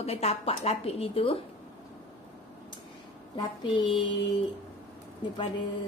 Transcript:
Pakai tapak lapik dia tu. Lapik daripada.